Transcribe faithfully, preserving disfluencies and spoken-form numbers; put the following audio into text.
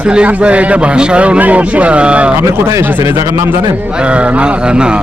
Feeling বা এটা ভাষায় অনুভব আহ, আপনি কোথায় এসেছেন, এই জায়গার নাম জানেন? আহ, না না।